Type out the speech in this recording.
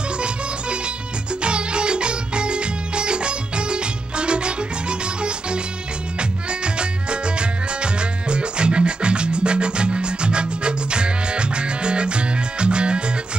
(no speech)